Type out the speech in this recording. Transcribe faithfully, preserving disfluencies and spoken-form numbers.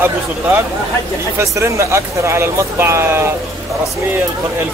أبو سلطان يفسر لنا أكثر على المطبعة الرسمية للقرآن.